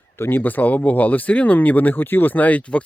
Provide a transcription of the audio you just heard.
То ніби слава Богу, але все рівно мені би не хотілося навіть.